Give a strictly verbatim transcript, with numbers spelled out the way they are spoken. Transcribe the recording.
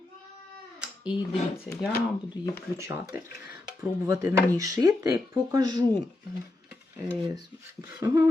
І дивіться, я буду її включати, пробувати на ній шити. Покажу. Е,